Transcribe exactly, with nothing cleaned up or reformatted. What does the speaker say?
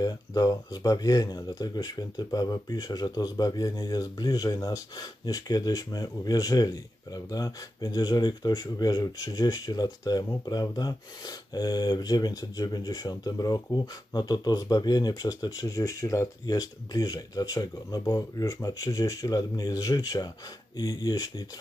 Do zbawienia. Dlatego święty Paweł pisze, że to zbawienie jest bliżej nas, niż kiedyśmy uwierzyli, prawda? Więc jeżeli ktoś uwierzył trzydzieści lat temu, prawda, w dziewięćset dziewięćdziesiątym roku, no to to zbawienie przez te trzydzieści lat jest bliżej. Dlaczego? No bo już ma trzydzieści lat mniej z życia i jeśli